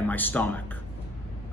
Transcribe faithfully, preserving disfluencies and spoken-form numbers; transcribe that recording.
My stomach.